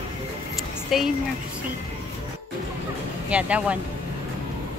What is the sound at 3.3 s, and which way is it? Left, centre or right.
Speech, centre.